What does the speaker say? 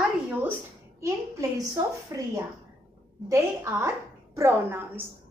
Are used in place of Riya. They are pronouns.